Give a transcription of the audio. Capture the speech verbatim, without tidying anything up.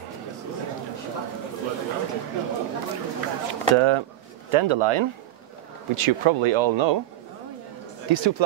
The dandelion, which you probably all know. These two